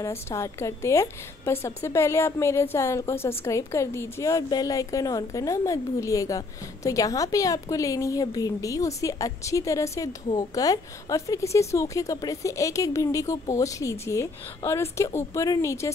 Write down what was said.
Start करते हैं। पर सबसे पहले आप मेरे चैनल को सब्सक्राइब कर दीजिए और bell icon on करना मत भूलिएगा। तो यहाँ पे आपको लेनी है भिंडी, उसे अच्छी तरह से धोकर और फिर किसी सूखे कपड़े से एक एक भिंडी को पोंछ लीजिए और उसके ऊपर और नीचे।